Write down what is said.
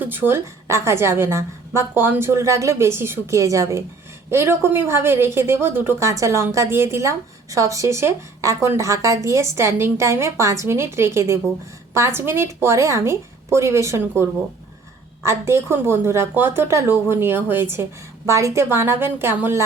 ঝোল রাখা যাবে না, বা কম ঝোল রাখলে বেশি শুকিয়ে যাবে। এইরকমইভাবে রেখে দেবো। দুটো কাঁচা লঙ্কা দিয়ে দিলাম সব শেষে। এখন ঢাকা দিয়ে স্ট্যান্ডিং টাইমে 5 মিনিট রেখে দেবো। 5 মিনিট পরে আমি পরিবেশন করব। আর দেখুন বন্ধুরা, কতটা লোভনীয় হয়েছে। বাড়িতে বানাবেন, কেমন।